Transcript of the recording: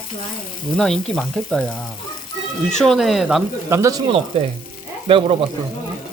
좋아해. 은하 인기 많겠다, 야. 유치원에 남자친구는 없대. 내가 물어봤어.